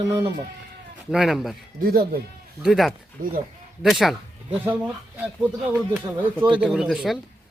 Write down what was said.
9 নম্বর। 9 number. দুই দাঁত ভাই। দুই দাঁত। দুই দাঁত। দেশাল। দেশাল মাছ এক প্রত্যেকটা করে দেশাল ভাই। প্রত্যেকটা করে দেশাল।